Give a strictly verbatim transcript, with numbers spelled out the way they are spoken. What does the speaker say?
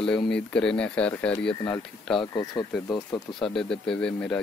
उम्मीद करेने खैर खैरियत नाल ठीक ठाक होसो। ते दोस्तों तुसाडे दे पेवे मेरा।